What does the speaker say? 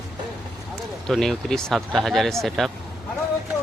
তো নিউ 30 7টা হাজারের set up.